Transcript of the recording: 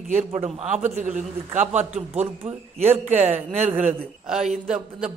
ஏற்படும் ஆபத்துகளிலிருந்து காப்பாற்றும் பொறுப்பு ஏற்க நேர்கிறது. இந்த